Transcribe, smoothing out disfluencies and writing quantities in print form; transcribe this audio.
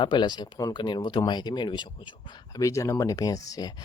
આપેલા છે, ફોન કરીને વધુ માહિતી મેળવી શકો છો. આ બીજા નંબરની ભેંસ છે.